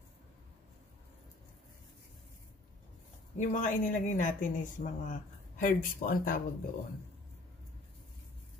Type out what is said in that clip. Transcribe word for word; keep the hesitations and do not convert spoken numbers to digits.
Yung mga inilagay natin is mga herbs po ang tawag doon.